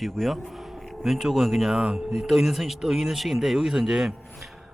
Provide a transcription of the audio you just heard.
이고요. 왼쪽은 그냥 떠 있는 식인데 여기서 이제.